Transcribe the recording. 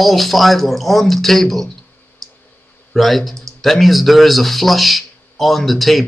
All five are on the table, right? That means there is a flush on the table.